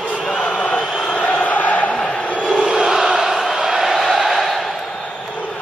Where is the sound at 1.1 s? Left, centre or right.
Left.